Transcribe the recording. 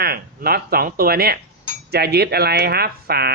างน็อต2ตัวเนี้ย จะยึดอะไรครับฝา